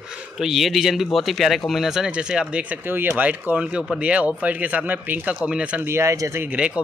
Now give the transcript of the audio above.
तो ये डिजाइन भी बहुत ही प्यारे कॉम्बिनेशन है। जैसे आप देख सकते हो ये व्हाइट कॉर्न के ऊपर दिया है, ऑफ वाइट के साथ में पिंक का कॉम्बिनेशन दिया है, जैसे कि ग्रे।